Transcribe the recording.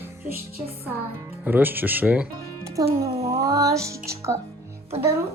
Розчесати. Розчеши. Така ножичка. Подаруй.